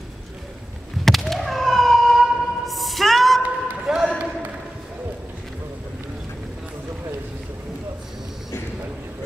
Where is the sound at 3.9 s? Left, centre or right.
Centre.